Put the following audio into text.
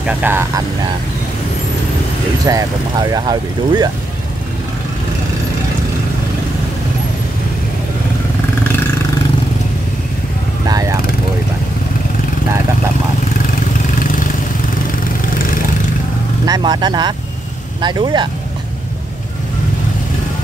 Các anh giữ xe cũng hơi bị đuối ạ. Nay một người mà nay rất là mệt. Nay mệt anh hả? Nay đuối à?